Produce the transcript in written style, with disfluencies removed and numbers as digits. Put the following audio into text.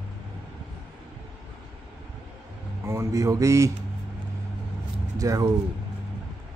On भी हो गई, जय हो।